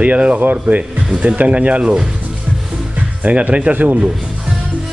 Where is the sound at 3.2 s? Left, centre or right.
Right.